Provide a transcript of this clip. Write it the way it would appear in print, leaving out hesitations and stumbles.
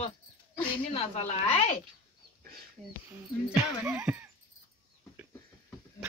तिमी नचला है। हुन्छ भन्नु।